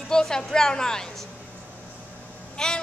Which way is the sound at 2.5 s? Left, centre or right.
Centre.